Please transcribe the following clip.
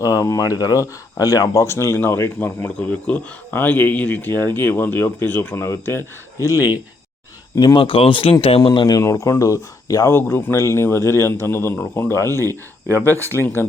ಮಾಡಿದಾರೋ ಅಲ್ಲಿ ಆ ಬಾಕ್ಸ್ನಲ್ಲಿ ನಾವು ರೈಟ್ ಮಾರ್ಕ್ ಮಾಡ್ಕೋಬೇಕು. ಹಾಗೆ ಈ ರೀತಿಯಾಗಿ ಒಂದು web page open ಆಗುತ್ತೆ. ಇಲ್ಲಿ ನಿಮ್ಮ ಕೌನ್ಸ್ಲಿಂಗ್ ಟೈಮನ್ನು ನೀವು ನೋಡಿಕೊಂಡು, ಯಾವ ಗ್ರೂಪ್ನಲ್ಲಿ ನೀವು ಅದಿರಿ ಅಂತ ಅನ್ನೋದನ್ನು ನೋಡಿಕೊಂಡು, ಅಲ್ಲಿ ವೆಬೆಕ್ಸ್ ಲಿಂಕ್ ಅಂತ.